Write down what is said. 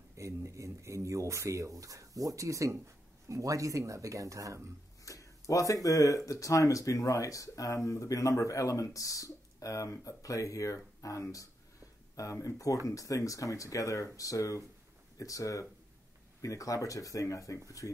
in your field. What do you think? Why do you think that began to happen? Well, I think the time has been right. There have been a number of elements at play here and important things coming together. So it's been a collaborative thing, I think, between